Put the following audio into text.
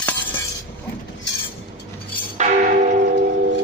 (no speech)